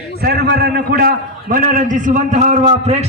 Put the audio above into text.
ಸರ್ವರನ್ನು ಕೂಡ ಮನರಂಜಿಸುವಂತಹ ಪ್ರೇಕ್ಷಕ.